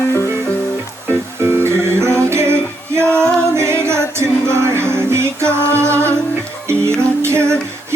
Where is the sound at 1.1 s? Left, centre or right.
Right.